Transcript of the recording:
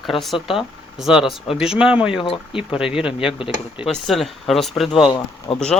Красота. Зараз обіжмемо його і перевіримо, як буде крутитися. Постіль розпредвала обжав.